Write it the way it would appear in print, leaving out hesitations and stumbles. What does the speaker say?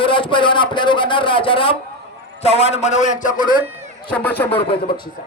राज पैलवान आपल्या दोघांना राजाराम चव्हाण मनव यांच्याकडून 100-100 रुपयाचं बक्षीस आहे.